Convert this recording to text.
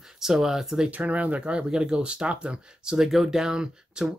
So they turn around, they're like, all right, we got to go stop them. So they go down to